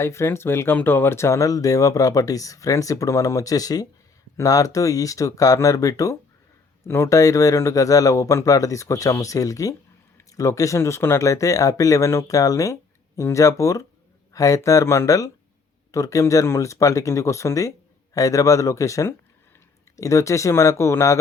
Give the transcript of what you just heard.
Hi friends, welcome to our channel Deva Properties. Friends, ఇప్పుడు మనం వచ్చేసి north east corner bit 122 గజాల open plot తీసుకొచ్చాము సేల్కి. లొకేషన్ చూసుకున్నట్లయితే Apple avenue colony, Injapur, Hayathnagar mandal, Turkayamjal municipality కిందికి వస్తుంది. హైదరాబాద్ లొకేషన్. ఇది వచ్చేసి మనకు.